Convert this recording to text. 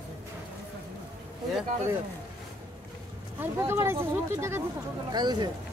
আর কত বাড়াইছে? 70 টাকা দিতে। কাই হইছে?